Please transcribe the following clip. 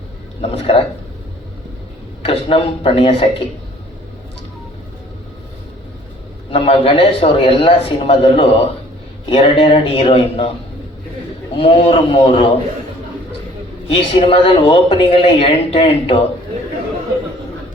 ನಮಸ್ಕಾರ. ಕೃಷ್ಣಂ ಪ್ರಣಯ ಸಖಿ. ನಮ್ಮ ಗಣೇಶ್ ಅವರು ಎಲ್ಲ ಸಿನಿಮಾದಲ್ಲೂ ಎರಡೆರಡು ಹೀರೋಯಿನ್ನು, ಮೂರು ಮೂರು. ಈ ಸಿನಿಮಾದಲ್ಲಿ ಓಪನಿಂಗಲ್ಲೇ ಎಂಟೆಂಟು.